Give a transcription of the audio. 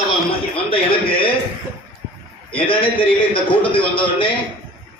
வந்த எனக்கு என்னன்னே தெரியல, இந்த கூட்டத்துக்கு வந்த உடனே.